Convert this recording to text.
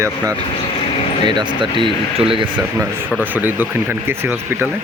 আপনার এই রাস্তাটি চলে গেছে আপনার সরাসরি দক্ষিণখান কেসি হসপিটালে।